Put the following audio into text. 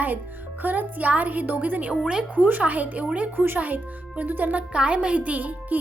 आहेत. खरंच यार, हे दोघेजण एवढे खुश आहेत, एवढे खुश आहेत, परंतु त्यांना काय माहिती की.